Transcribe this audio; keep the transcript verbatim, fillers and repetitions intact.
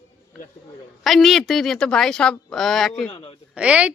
আর নিয়ে তুই নিয়ে তো ভাই সব আহ, একই। এই।